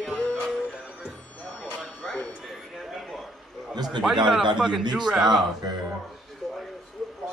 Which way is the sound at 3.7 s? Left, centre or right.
Right.